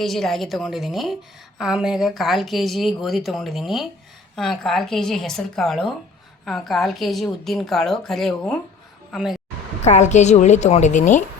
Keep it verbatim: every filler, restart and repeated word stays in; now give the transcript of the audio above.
K G ರಾಗಿ ತೊಗೊಂಡಿದ್ದೀನಿ. ಆಮ್ಯಾಗ ಕಾಲು K G ಗೋಧಿ ತೊಗೊಂಡಿದ್ದೀನಿ, ಕಾಲು ಕೆ ಜಿ ಹೆಸರು ಕಾಳು, ಕಾಲು ಕೆ ಜಿ ಉದ್ದಿನ ಕಾಳು ಕರಿಬೇವು, ಆಮ್ಯಾಗ ಕಾಲು ಕೆ ಜಿ ಹುಳ್ಳಿ ತೊಗೊಂಡಿದ್ದೀನಿ.